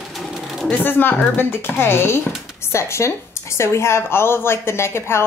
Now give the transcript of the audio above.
This is my Urban Decay section. So we have all of like the Naked Palette.